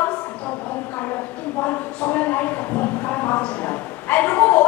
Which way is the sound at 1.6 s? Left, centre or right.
Left.